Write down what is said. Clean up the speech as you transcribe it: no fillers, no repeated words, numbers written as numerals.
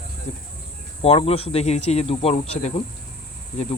পরগুলো শুধু দেখিয়ে দিচ্ছি, এই যে দুপর উঠছে দেখুন, এই যে।